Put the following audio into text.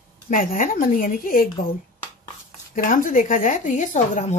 मैदा है ना, यानी कि एक बाउल। ग्राम से देखा जाए तो ये 100 ग्राम हो।